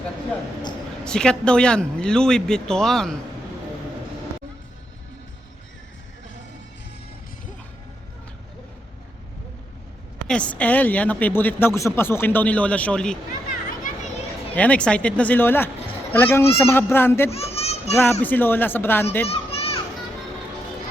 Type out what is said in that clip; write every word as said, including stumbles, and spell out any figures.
Sikat daw yan, Louis Vuitton. S L, yan ang favorite daw. Gustong pasukin daw ni Lola Sholi. Ayan, excited na si Lola. Talagang sa mga branded, grabe si Lola sa branded.